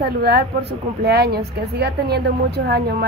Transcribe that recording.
Saludar por su cumpleaños, que siga teniendo muchos años más.